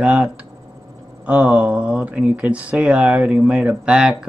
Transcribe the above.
.old, and you can see I already made a backup.